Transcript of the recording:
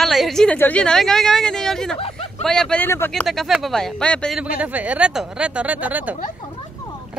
La Georgina, Georgina, venga, venga, venga, Georgina. Voy a pedirle un poquito de café, pues vaya. Vaya a pedirle un poquito de café. Reto, reto, reto, reto.